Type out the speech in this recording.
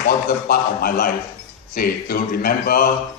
Important part of my life. See, to remember.